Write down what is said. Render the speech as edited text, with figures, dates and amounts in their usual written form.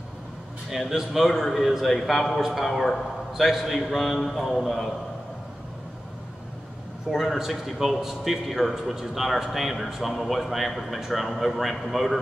And this motor is a 5 horsepower. It's actually run on 460 volts, 50 hertz, which is not our standard. So I'm gonna watch my amperage, make sure I don't overamp the motor.